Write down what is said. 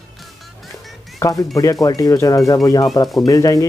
काफ़ी बढ़िया क्वालिटी के जो चैनल्स हैं वो यहाँ पर आपको मिल जाएंगे।